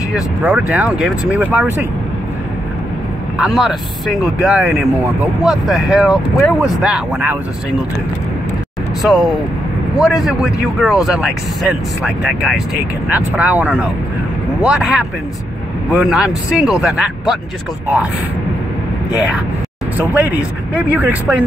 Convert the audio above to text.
She just wrote it down, gave it to me with my receipt. I'm not a single guy anymore, but what the hell? Where was that when I was a single dude? So, what is it with you girls that like sense like that guy's taken? That's what I want to know. What happens when I'm single that that button just goes off? Yeah. So ladies, maybe you can explain.